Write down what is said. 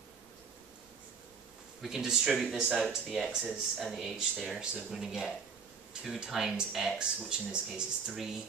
We can distribute this out to the x's and the h there, so we're going to get 2 times x, which in this case is 3,